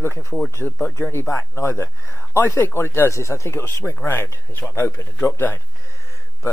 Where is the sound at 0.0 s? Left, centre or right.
Left.